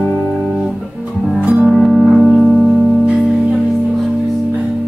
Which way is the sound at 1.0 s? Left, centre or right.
Right.